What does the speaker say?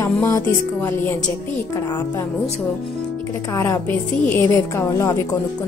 అమ్మ తీసుకోవాలి అని చెప్పి ఇక్కడ ఆపాము. సో ఇక్కడ కార్ ఆపేసి ఏవేవి కావాలో అవి కొనుక్కొని.